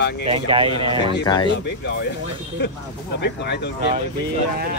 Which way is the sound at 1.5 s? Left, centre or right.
Left.